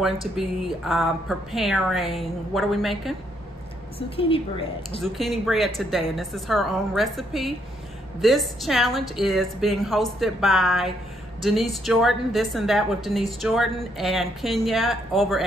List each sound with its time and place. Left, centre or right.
0.0 s a woman's voice: centre
4.2 s speech: centre
5.0 s a woman's voice: centre